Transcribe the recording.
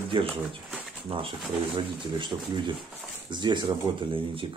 Поддерживать наших производителей, чтобы люди здесь работали, а не тікали.